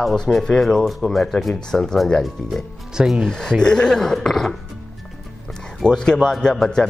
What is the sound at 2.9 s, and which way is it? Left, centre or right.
Speech, centre.